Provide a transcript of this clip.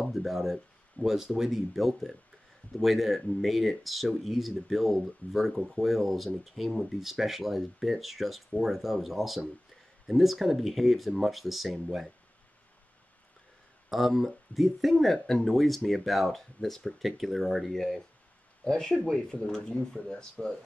About it was the way that you built it, the way that it made it so easy to build vertical coils, and it came with these specialized bits just for it. I thought it was awesome. And this kind of behaves in much the same way. The thing that annoys me about this particular RDA, and I should wait for the review for this, but